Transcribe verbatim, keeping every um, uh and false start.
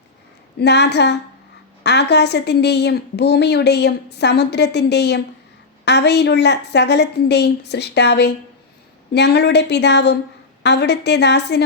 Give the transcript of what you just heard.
നാഥ, ആകാശത്തിന്റെയും ഭൂമിയുടെയും സമുദ്രത്തിന്റെയും അവയിലുള്ള സകലത്തിന്റെയും സൃഷ്ടാവേ, ഞങ്ങളുടെ പിതാവും അവിടുത്തെ ദാസനും.